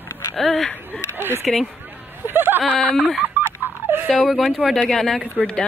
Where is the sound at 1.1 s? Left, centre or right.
Right.